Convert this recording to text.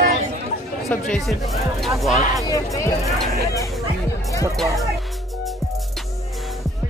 What's up, Jason? Vlog. What's up, vlog?